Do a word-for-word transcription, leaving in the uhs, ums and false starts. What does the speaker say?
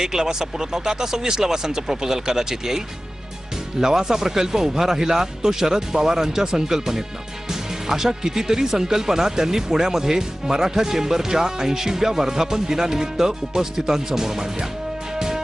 एक लवासा पुरत नव्हता, आता सव्वीस लवासांचं प्रपोजल कदाचित येईल. लवासा प्रकल्प उभा राहिला तो शरद पवारांच्या संकल्पनेतनं. अशा कितीतरी संकल्पना त्यांनी पुण्यामध्ये मराठा चेंबरच्या ऐंशीव्या वर्धापन दिनानिमित्त उपस्थितांसमोर मांडल्या.